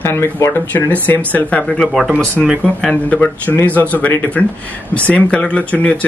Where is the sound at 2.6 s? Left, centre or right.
Centre.